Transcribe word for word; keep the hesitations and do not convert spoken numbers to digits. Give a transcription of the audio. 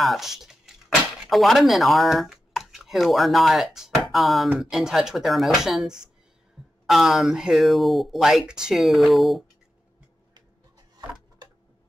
Attached. A lot of men are who are not um, in touch with their emotions, um, who like to